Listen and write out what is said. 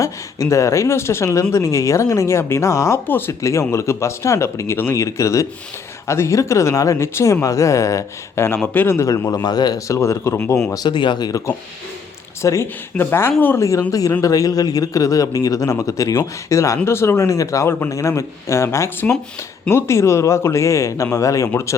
இந்த ரயில்வே ஸ்டேஷன்லேருந்து நீங்கள் இறங்குனீங்க அப்படின்னா ஆப்போசிட்லேயே உங்களுக்கு பஸ் ஸ்டாண்ட் அப்படிங்கிறதும் இருக்கிறது. அது இருக்கிறதுனால நிச்சயமாக நம்ம பேருந்துகள் மூலமாக செல்வதற்கு ரொம்பவும் வசதியாக இருக்கும். சரி, இந்த பெங்களூரில் இருந்து 2 ரயில்கள் இருக்கிறது அப்படிங்கிறது நமக்கு தெரியும். இதில் அன்ரிசர்வ்டில் நீங்கள் ட்ராவல் பண்ணிங்கன்னா மேக்ஸிமம் 120 ரூபாக்குள்ளேயே நம்ம வேலையை முடிச்சிடலாம்.